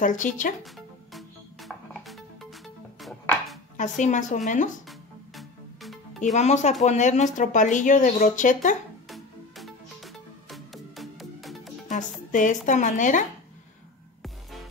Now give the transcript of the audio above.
Salchicha, así más o menos. Y vamos a poner nuestro palillo de brocheta de esta manera.